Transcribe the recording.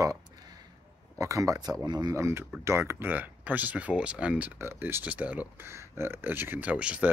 But I'll come back to that one and process my thoughts, and it's just there, look. As you can tell, it's just there.